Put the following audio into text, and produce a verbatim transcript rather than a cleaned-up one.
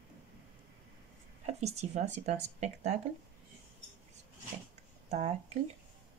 بحال festival, c'est un spectacle spectacle.